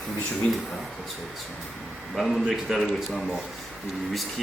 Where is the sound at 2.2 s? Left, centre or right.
Centre.